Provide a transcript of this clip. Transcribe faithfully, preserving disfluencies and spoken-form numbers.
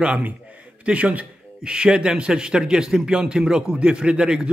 W tysiąc siedemset czterdziestym piątym roku, gdy Fryderyk